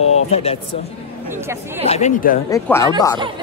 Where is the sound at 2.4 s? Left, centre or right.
Centre.